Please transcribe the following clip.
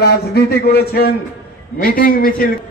রাজনীতি করেছেন, মিটিং মিছিল।